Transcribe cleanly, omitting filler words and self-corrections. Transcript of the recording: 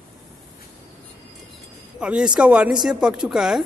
अब ये इसका वार्निश ये पक चुका है।